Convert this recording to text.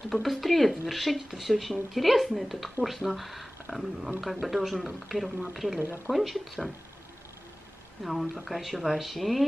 Побыстрее завершить, это все очень интересно, этот курс, но он как бы должен был к 1 апреля закончиться, а он пока еще вообще.